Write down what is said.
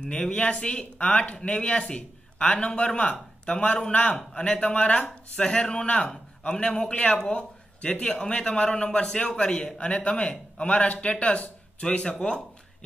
89889 આ નંબરમાં તમારું નામ અને તમારા શહેરનું નામ અમને મોકલી આપો, જેથી અમે તમારો નંબર સેવ કરીએ અને તમે અમારા સ્ટેટસ જોઈ શકો.